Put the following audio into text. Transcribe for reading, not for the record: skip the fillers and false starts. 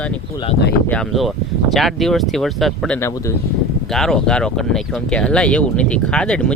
ફૂલ આગાહી છે. આમ જુઓ, 4 દિવસથી વરસાદ પડે ને આ બધું ગારો ગારો કરી નાખ્યો. આમ કે હલાય એવું નથી, ખાદડ.